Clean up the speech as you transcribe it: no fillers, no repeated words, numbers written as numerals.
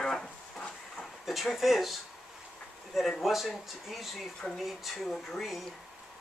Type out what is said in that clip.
The truth is that it wasn't easy for me to agree.